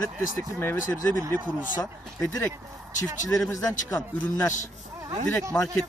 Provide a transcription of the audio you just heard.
Destekli Meyve Sebze Birliği kurulsa ve direkt çiftçilerimizden çıkan ürünler direkt market.